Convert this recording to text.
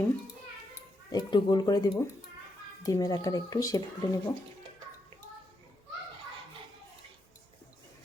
একটু গোল করে দিব, ডিমের আকার একটু শেপ করে নেব।